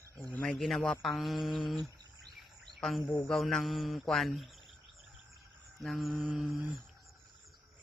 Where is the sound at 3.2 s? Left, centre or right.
Centre.